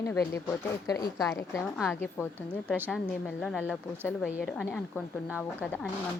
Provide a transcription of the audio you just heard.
నేను వెళ్ళిపోతే ఇక్కడ ఈ కార్యక్రమం ఆగిపోతుంది. ప్రశాంత్ నీ మెడలో నల్లపూసలు వెయ్యడు అని అనుకుంటున్నావు కదా అని.